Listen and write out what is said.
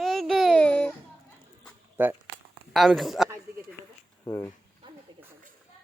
তাই আমি।